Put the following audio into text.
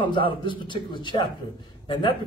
Comes out of this particular chapter, and that